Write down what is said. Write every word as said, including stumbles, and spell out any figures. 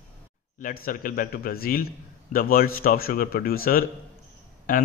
Let's circle back to Brazil, the world's top sugar producer and